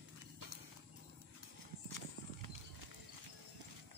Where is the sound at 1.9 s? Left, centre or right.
Right.